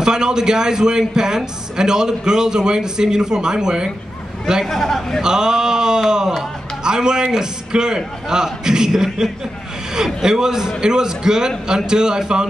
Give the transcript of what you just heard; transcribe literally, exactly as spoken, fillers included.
I find all the guys wearing pants and all the girls are wearing the same uniform I'm wearing. Like, oh, I'm wearing a skirt. Ah. it was it was good until I found.